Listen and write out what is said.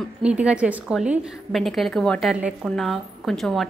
నీట్గా చేసుకోవాలి. బెండకాయలకి వాటర్ లేకుండా కొంచెం వాటర్.